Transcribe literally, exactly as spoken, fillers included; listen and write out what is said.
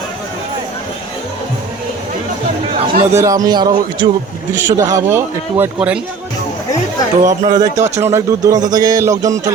আপনাদের আমি আরও কিছু দৃশ্য দেখাবো, একটু ওয়েট করেন। তো আপনারা দেখতে পাচ্ছেন অনেক দূর দূরান্ত থেকে লোকজন চলে।